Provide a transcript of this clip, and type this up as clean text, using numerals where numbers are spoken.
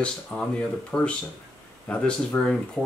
On the other person. Now this is very important.